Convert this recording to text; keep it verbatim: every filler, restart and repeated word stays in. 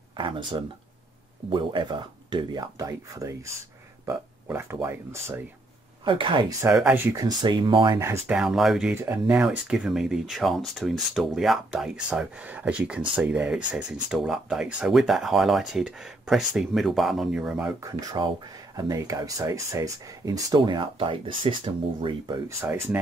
Amazon will ever do the update for these, but we'll have to wait and see. Okay, so as you can see, mine has downloaded and now it's given me the chance to install the update. So as you can see there, it says install update. So with that highlighted, press the middle button on your remote control and there you go. So it says installing update, the system will reboot. So it's now